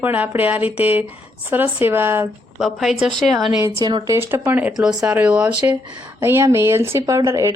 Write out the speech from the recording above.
પણ આપણે આ રીતે સરસ એવા બફાઈ જશે અને જેનો ટેસ્ટ પણ એટલો સારો એવો આવશે. અહીંયા મેં એલચી પાવડર એડ.